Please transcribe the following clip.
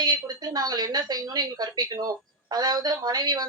குறித்து நாங்கள் என்ன செய்யணும்னு எங்களுக்கு கற்பிக்கணும். அதாவது மனைவி.